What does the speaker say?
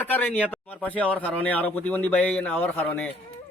সরকারে নিয়ে আমার পাশে হওয়ার কারণে, আরো প্রতিবন্ধী ভাই হওয়ার কারণে।